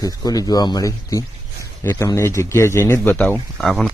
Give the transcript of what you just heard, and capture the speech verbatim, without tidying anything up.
ખિસકોલી જોવા મળી હતી, એ તમને એ જગ્યાએ જઈને જ બતાવું. આ પણ.